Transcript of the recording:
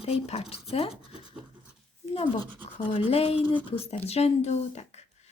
Tej paczce, no bo kolejny pustak z rzędu, tak.